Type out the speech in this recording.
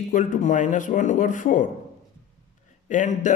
Equal to minus 1 over 4, and the